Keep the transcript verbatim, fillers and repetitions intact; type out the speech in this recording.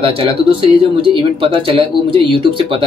पता चला। तो दोस्तों ये जो मुझे इवेंट पता चला है वो मुझे यूट्यूब से पता।